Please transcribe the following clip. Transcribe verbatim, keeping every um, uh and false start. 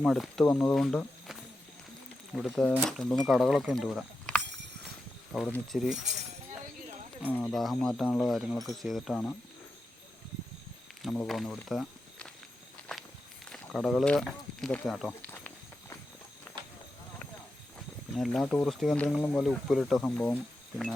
അടുത്ത് വന്നതുകൊണ്ട് ഇവിടുത്തെ രണ്ട് മൂന്ന് കടകളൊക്കെ ഉണ്ട് ഇവിടെ. അവിടെ നിന്ന് ഇച്ചിരി ദാഹം മാറ്റാനുള്ള കാര്യങ്ങളൊക്കെ ചെയ്തിട്ടാണ് നമ്മൾ പോകുന്നത്. ഇവിടുത്തെ കടകൾ ഇതൊക്കെയാണ് കേട്ടോ. പിന്നെ എല്ലാ ടൂറിസ്റ്റ് കേന്ദ്രങ്ങളിലും പോലെ ഉപ്പിലിട്ട സംഭവം, പിന്നെ.